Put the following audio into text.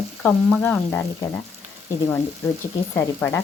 కమ్మగా ఉండాలి కదా. ఇదిగోండి రుచికి సరిపడా.